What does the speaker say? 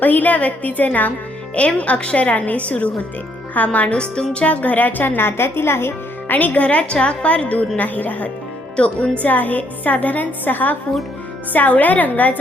पहिल्या व्यक्तीचे नाव एम अक्षराने सुरू होते. हा माणूस तुमच्या घराच्या नात्यातील आहे आणि घराच्या फार दूर नाही राहत. तो उंच आहे, साधारण 6 फूट, सावळ्या रंगाचा.